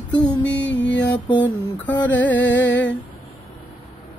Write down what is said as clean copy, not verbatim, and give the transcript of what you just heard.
তুমি আপন ঘরে।